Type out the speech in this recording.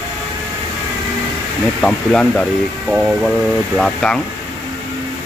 Ini tampilan dari kowel belakang.